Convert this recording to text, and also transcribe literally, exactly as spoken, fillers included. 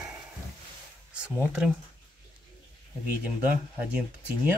Смотрим. Видим, да, один птенец.